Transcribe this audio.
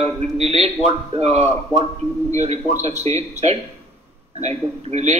Relate what your reports have said, and I could relate.